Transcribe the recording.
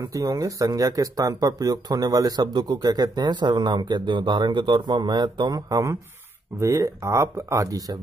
होंगे। संज्ञा के स्थान पर प्रयुक्त होने वाले शब्द को क्या कहते हैं? सर्वनाम कहते हैं। उदाहरण के तौर पर मैं, तुम, हम, वे, आप आदि शब्द।